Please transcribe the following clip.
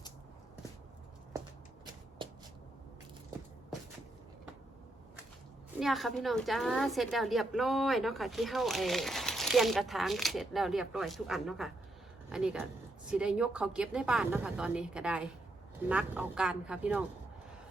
เนี่ยค่ะพี่น้องจ้าเสร็จแล้วเรียบร้อยเนาะค่ะ ที่เฮาเปลี่ยนกระถางเสร็จแล้วเรียบร้อยทุกอันเนาะค่ะ อันนี้ก็สิได้ยกเขาเก็บในบ้านเนาะค่ะ ตอนนี้ก็ได้ หนักเอาการค่ะพี่น้อง